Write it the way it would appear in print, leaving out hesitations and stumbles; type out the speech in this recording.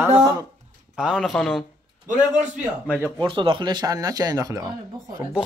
پروانه خانم. برو یه قرص بیا. مگه قرص رو داخلش حل نکردین داخل آب؟ آره، بخور. خب.